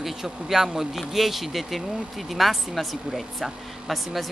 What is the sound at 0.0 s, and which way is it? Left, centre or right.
Speech, centre.